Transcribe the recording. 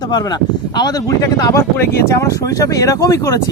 পারবে না। আমাদের গুড়িটা কিন্তু আবার পড়ে গিয়েছে। আমরা শৈশবে এরকমই করেছি।